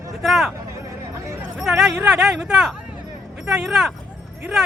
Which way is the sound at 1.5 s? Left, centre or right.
Centre.